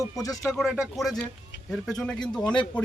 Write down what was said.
প্রচেষ্টা করে এটা করেছে, এর পেছনে কিন্তু অনেক।